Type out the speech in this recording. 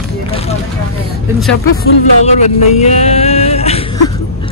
इंशा पे full blogger बनना ही है।